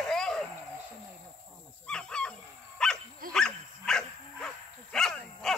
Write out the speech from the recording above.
I mean, she made her promise to.